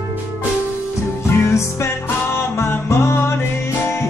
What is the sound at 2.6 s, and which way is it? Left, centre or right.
Music, left.